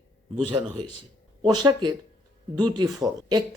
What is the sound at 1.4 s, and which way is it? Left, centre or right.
Speech, centre.